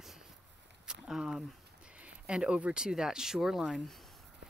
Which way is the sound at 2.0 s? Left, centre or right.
Right.